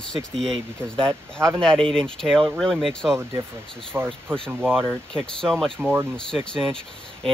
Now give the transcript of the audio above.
68, because that having that 8-inch tail, it really makes all the difference as far as pushing water. It kicks so much more than the 6-inch.